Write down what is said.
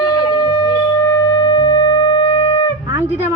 আংটিটা।